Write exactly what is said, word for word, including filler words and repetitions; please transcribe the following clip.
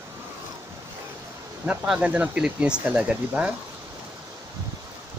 Napakaganda ng Philippines talaga, di ba?